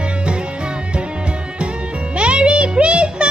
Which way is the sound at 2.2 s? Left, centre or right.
Right.